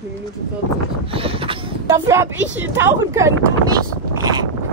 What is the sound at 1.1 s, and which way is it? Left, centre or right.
Speech, right.